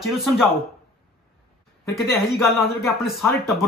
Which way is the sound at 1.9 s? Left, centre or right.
Centre.